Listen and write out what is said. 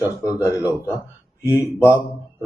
आसपास झालेला होता. ही बाब.